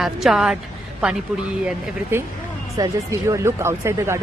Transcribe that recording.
Have chaat, pani puri and everything. So I'll just give you a look outside the garden.